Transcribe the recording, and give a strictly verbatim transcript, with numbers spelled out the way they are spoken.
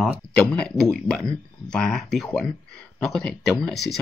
Nó chống lại bụi bẩn và vi khuẩn. Nó có thể chống lại sự xâm.